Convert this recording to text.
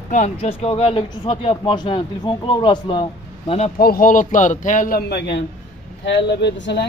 Uchastka olganlik uchun sotyapti mashinani. Telefon qilaverasizlar. Mana pol holatlari tayyorlanmagan. Tayyorlab ber desalar.